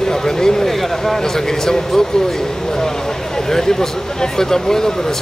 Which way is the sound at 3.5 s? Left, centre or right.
Centre.